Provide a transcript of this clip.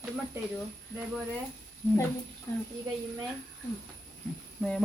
ഇത് മട്ടരുവോ ഇതേപോലെ ഈ കയ്യുമ്മേ.